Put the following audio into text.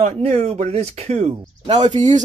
Not new, but it is Koo. Now, if you use